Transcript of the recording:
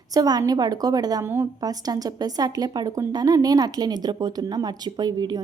So వాడిని పడుకోబెడదాము first అని చెప్పేసి అట్లే పడుకుంటాను, నేను అట్లే నిద్రపోతున్నా, మర్చిపోయి వీడియో.